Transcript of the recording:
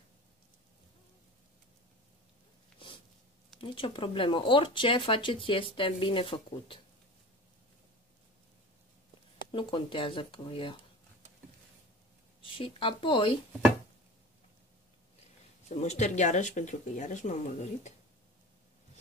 Nicio problemă. Orice faceți este bine făcut. Nu contează că e. Și apoi să mă șterg iarăși, pentru că iarăși m-am murdărit.